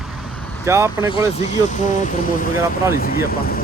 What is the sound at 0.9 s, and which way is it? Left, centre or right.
Speech, centre.